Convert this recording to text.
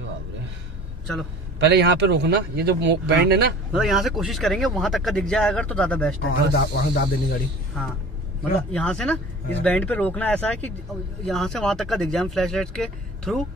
चलो पहले यहाँ पे रोकना, ये जो बैंड है ना, मतलब यहाँ से कोशिश करेंगे वहाँ तक का दिख जाए अगर तो ज्यादा बेस्ट है। वहाँ दाब देनी गाड़ी। हाँ मतलब यहाँ से ना इस बैंड पे रोकना ऐसा है कि यहाँ से वहाँ तक का दिख जाए, हम फ्लैश लाइट्स के थ्रू।